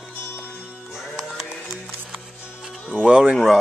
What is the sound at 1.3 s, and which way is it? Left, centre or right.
Music, centre.